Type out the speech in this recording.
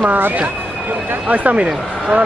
Marcha. Ahí está, miren. Toda